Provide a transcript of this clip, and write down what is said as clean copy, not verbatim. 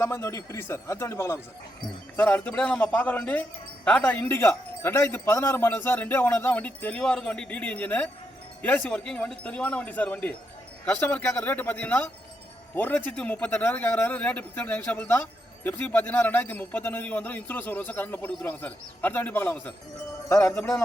எல்லாமே இந்த வண்டி ஃப்ரீ சார். அடுத்த வண்டி பார்க்கலாம் சார். சார், அடுத்தபடியாக நம்ம பார்க்குற வண்டி டாடா இண்டிகா, 2016 மாடல் சார். ரெண்டே ஓனர் தான். வண்டி தெளிவாக இருக்கும். வண்டி DD engine, AC working. வண்டி தெளிவான வண்டி சார். வண்டி கஸ்டமர் கேட்குற ரேட்டு பார்த்தீங்கன்னா 1,38,000 கேட்குறாரு. Rate fixed, negotiable தான். எஃப்சி பார்த்தீங்கன்னா 2031 வரைக்கும் வந்துடும். இன்சூரன்ஸ் ஒரு வருஷம் கரண்ட்டில் போட்டு கொடுத்துருவாங்க சார். அடுத்த வண்டி பார்க்கலாம் சார். சார், அடுத்தபடியாக.